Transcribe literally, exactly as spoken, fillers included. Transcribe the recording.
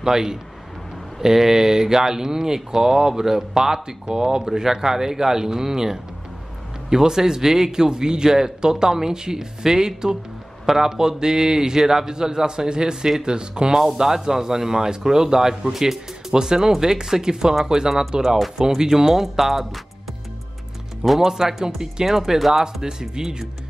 Aí, é, galinha e cobra, pato e cobra, jacaré e galinha. E vocês veem que o vídeo é totalmente feito para poder gerar visualizações e receitas com maldades aos animais, crueldade, porque você não vê que isso aqui foi uma coisa natural, foi um vídeo montado. Vou mostrar aqui um pequeno pedaço desse vídeo.